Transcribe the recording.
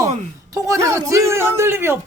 통과돼서 지의 흔들림이 없.